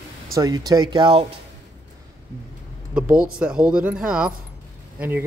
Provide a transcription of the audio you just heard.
So you take out the bolts that hold it in half, and you're